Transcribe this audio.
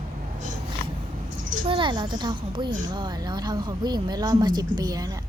เมื่อไหร่เราจะทำของผู้หญิงรอด เราทำของผู้หญิงไม่รอดมา10 ปีแล้วเนี่ย